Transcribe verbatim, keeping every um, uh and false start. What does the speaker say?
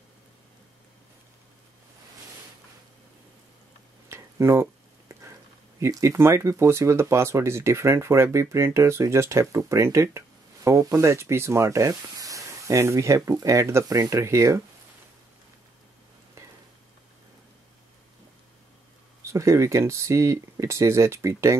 No, it might be possible the password is different for every printer, so you just have to print it. Open the H P Smart app and we have to add the printer here. So here we can see it says H P Tango.